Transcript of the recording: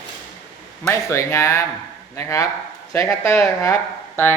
ไม่สวยงามนะครับ ใช้คัตเตอร์ครับแต่